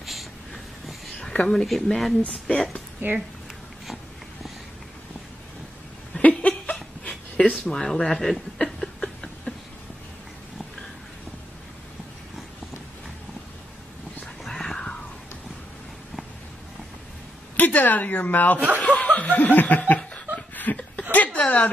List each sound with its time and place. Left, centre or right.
0.0 s a sound: centre
1.5 s speech: centre
3.0 s speech: right
3.8 s a sound: centre
6.3 s laughter: left
7.6 s speech: centre
14.4 s whispering: centre
17.6 s a woman's voice: left
18.8 s chuckle: left
21.1 s a sound: left